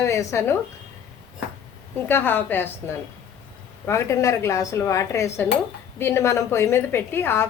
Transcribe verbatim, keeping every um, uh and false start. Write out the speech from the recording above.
వేసాను, ఇంకా హాఫ్ వేస్తున్నాను. ఒకటిన్నర గ్లాసులు వాటర్ వేసాను. దీన్ని మనం పొయ్యి మీద పెట్టి.